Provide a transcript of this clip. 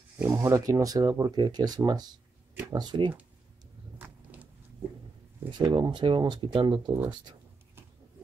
A lo mejor aquí no se da porque aquí hace más frío. Pues ahí vamos quitando todo esto.